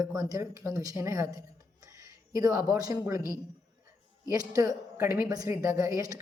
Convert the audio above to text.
ಅಂತೇಳಿ ಕೆಲವೊಂದು ವಿಷಯನ ಹೇಳ್ತೇನೆ. ಇದು ಅಬಾರ್ಷನ್ ಗುಳ್ಗಿ ಎಷ್ಟು ಕಡಿಮೆ ಬಸ್ರಿದ್ದಾಗ ಎಷ್ಟು.